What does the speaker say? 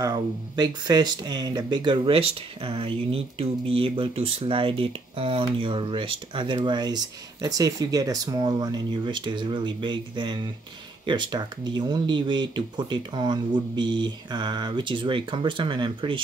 A big fist and a bigger wrist, you need to be able to slide it on your wrist. Otherwise, let's say if you get a small one and your wrist is really big, then you're stuck. The only way to put it on would be, which is very cumbersome, and I'm pretty